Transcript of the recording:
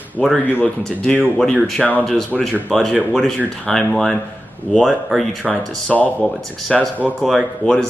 What are you looking to do? What are your challenges? What is your budget? What is your timeline? What are you trying to solve? What would success look like? What is